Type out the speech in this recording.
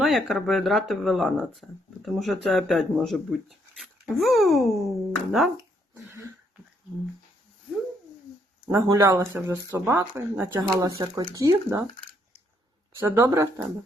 Я карбоїдрати ввела на це, тому що це опять може бути. Ву, да? Нагулялася вже з собакою, натягалася котів, да? Все добре в тебе?